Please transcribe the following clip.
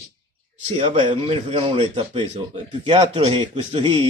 Sì, vabbè, non me ne frega nulla del tappeto. Più che altro che questo qui.